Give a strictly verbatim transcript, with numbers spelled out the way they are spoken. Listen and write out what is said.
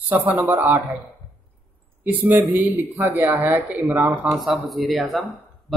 सफ़ा नंबर आठ है ये। इसमें भी लिखा गया है कि इमरान खान साहब वज़ीर आज़म।